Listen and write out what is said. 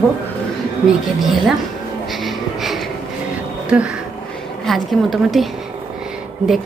মেয়েকে দিয়ে এলাম। তো আজকে মোটামুটি।